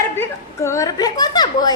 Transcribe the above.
ઘર ભેગો થા બોય.